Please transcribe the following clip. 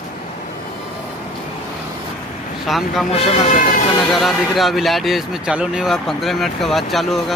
शाम का मौसम है, गजब का नज़ारा दिख रहा है। अभी लाइट ये इसमें चालू नहीं हुआ, 15 मिनट के बाद चालू होगा।